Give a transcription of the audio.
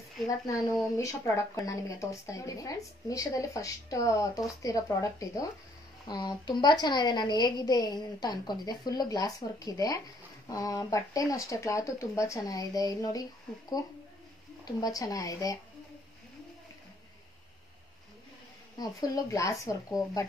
ಇವತ್ತು ನಾನು ಮೀಶೋ ಪ್ರಾಡಕ್ಟ್ಗಳನ್ನ ನಿಮಗೆ ತೋರಿಸ್ತಾ ಇದ್ದೀನಿ ಫ್ರೆಂಡ್ಸ್. ಮೀಶೋದಲ್ಲಿ ಫಸ್ಟ್ ತೋರಿಸ್ತಿರೋ ಪ್ರಾಡಕ್ಟ್ ಇದು. ತುಂಬ ಚೆನ್ನಾಗಿದೆ. ನಾನು ಹೇಗಿದೆ ಅಂತ ಅಂದ್ಕೊಂಡಿದ್ದೆ. Full glass work ಇದೆ. ಬಟ್ಟೆನೂ ಅಷ್ಟೇ, ಕ್ಲಾತು ತುಂಬ ಚೆನ್ನಾಗಿದೆ. ಇಲ್ಲಿ ನೋಡಿ, ಹುಕ್ಕು ತುಂಬ ಚೆನ್ನಾಗಿದೆ. Full glass work.